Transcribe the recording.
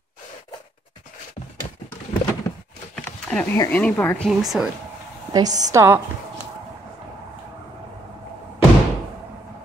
I don't hear any barking, so they stop.